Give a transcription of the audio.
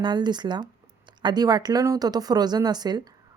दिसला. आधी वाटलं नव्हतं तो फ्रोझन असेल.